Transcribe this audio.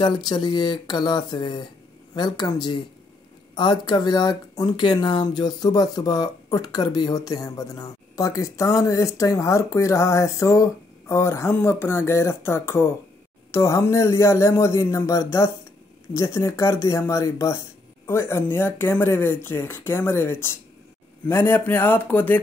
चल चलिए क्लास वे। Welcome जी। आज का व्लॉग उनके नाम जो सुबह सुबह उठकर भी होते हैं बदनाम। पाकिस्तान में इस टाइम हर कोई रहा है सो और हम अपना गए रास्ता खो। तो हमने लिया लेमोजीन नंबर 10 जिसने कर दी हमारी बस। ओए अन्या कैमरे विच, कैमरे विच। मैंने अपने आप को देखा।